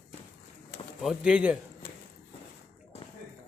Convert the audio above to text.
बहुत तेज है।